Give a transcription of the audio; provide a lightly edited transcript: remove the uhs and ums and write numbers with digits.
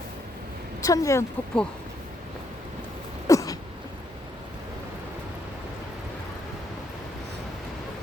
천지연 폭포.